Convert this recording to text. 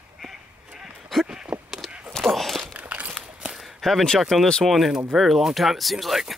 Oh. Haven't chucked on this one in a very long time, it seems like.